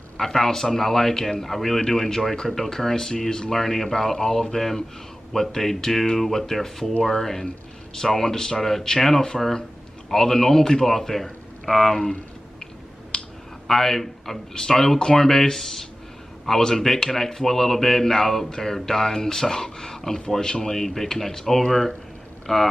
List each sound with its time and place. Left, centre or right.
0.2 s speech: centre
13.1 s a sound: centre
13.7 s speech: centre